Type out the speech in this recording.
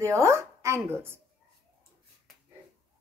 Their angles.